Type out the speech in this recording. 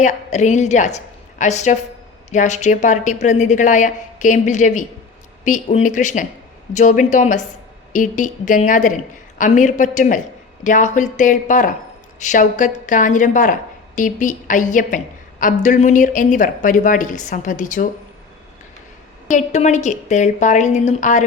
Rinil Raj, Ashraf, രാഷ്ട്രീയ party പ്രതിനിധികളായ കേമ്പിൽ Ravi, P Unnikrishnan, Jobin Thomas, ET Gangadharan, Ameer Pottammal, Rahul Thelppara, Shoukath Kanjirampara, TP Ayyappan, Abdul Muneer എന്നിവർ പരിപാടിയിൽ സംബന്ധിച്ചു. 8 മണിക്ക് തേൾപ്പാറയിൽ നിന്നും.